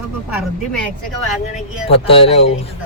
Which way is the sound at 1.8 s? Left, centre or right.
Centre.